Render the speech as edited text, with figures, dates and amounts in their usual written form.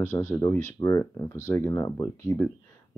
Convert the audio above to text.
Understand? Said, though he spare it and forsake it not, but keep it.